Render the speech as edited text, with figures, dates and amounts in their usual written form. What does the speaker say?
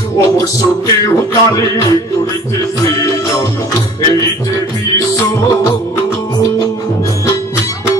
অবশ্য কেউ তারে করেছে সৃজন, এই যে বিশ্ব।